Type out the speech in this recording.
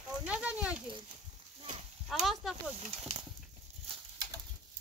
او نزنی اگه. حواست خود.